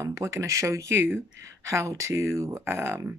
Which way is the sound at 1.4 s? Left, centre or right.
Right.